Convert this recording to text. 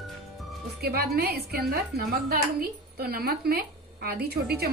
उसके बाद मैं इसके अंदर नमक डालूंगी। तो नमक मैं आधी छोटी चम्मच।